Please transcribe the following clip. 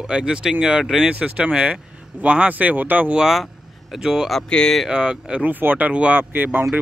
Existing drainage system है वहाँ से होता हुआ जो आपके रूफ वाटर हुआ, आपके बाउंड्री।